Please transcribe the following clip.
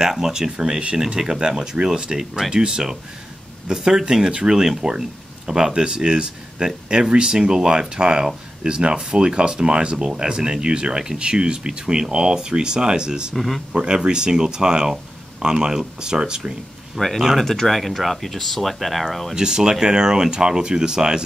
That much information and take up that much real estate to do so. The third thing that's really important about this is that every single LiveTile is now fully customizable as an end user. I can choose between all three sizes for every single tile on my start screen. Right, and you don't have to drag and drop, you just select that arrow. And just select that arrow and toggle through the sizes.